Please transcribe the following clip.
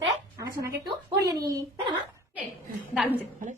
আমার সোনাকে একটু পরিয়ে নি, তাই না মা? দারুণ হয়েছে, ভালো।